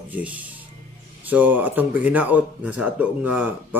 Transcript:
10. So atong paghinaot nga sa ato nga.